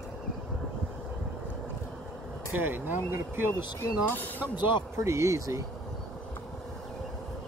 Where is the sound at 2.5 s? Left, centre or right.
Right.